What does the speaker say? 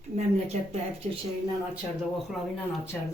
Memlekette hepsi şeyle açardı, oklavıyla açardı.